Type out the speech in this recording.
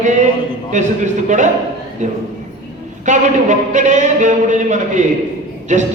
యేసుక్రీస్తు కూడా దేవుడు. కాబట్టి ఒక్కడే దేవుడిని మనకి జస్ట్.